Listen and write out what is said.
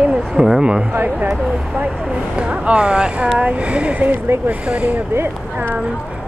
Where am I? Okay. So his bike's messed up. Alright. He was saying his leg was hurting a bit.